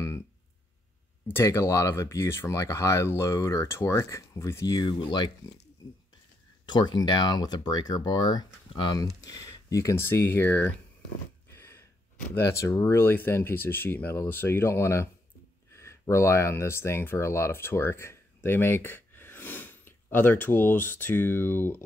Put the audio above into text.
take a lot of abuse from like a high load or torque with you like torquing down with a breaker bar. You can see here, that's a really thin piece of sheet metal, so you don't want to rely on this thing for a lot of torque. They make other tools to